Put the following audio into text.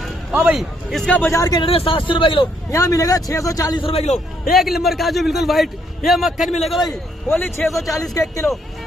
हाँ भाई, इसका बाजार के रेट 700 रुपए किलो, यहाँ मिलेगा 640 रुपए किलो। एक नंबर काजू बिल्कुल व्हाइट, ये मक्खन मिलेगा भाई ओनली 640 के 1 किलो।